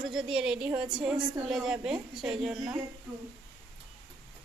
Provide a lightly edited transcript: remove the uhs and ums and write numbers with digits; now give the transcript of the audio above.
সূর্য দিয়ে রেডি হয়েছে, স্কুলে যাবে সেই জন্য।